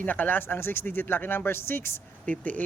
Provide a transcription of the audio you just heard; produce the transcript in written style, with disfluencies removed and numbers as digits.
Nakalas ang 6-digit lucky number 658.